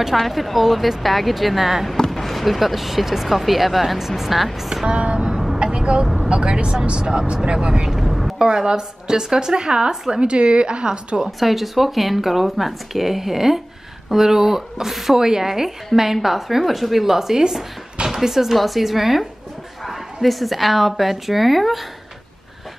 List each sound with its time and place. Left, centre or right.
0.3 s speech: centre
4.8 s speech: right
5.6 s vehicle: right
6.1 s speech: right
7.9 s speech: centre
8.4 s speech: centre
11.2 s a woman's voice: centre